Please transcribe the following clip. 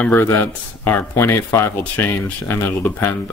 Remember that our 0.85 will change and it'll depend